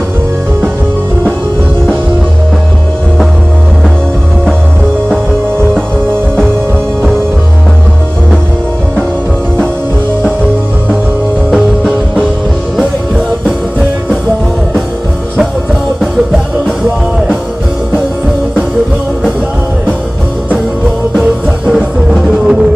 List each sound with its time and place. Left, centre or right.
11.5 s music: centre
21.2 s music: centre